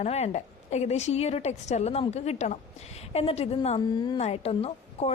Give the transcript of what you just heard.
വേണ്ടത്. ഏകദേശം ഈ ഒരു ടെക്സ്ചറിൽ നമുക്ക് കിട്ടണം. എന്നിട്ടിത് നന്നായിട്ടൊന്ന്